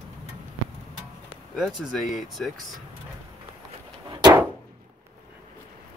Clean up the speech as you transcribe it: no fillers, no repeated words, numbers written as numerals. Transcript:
That's his A86.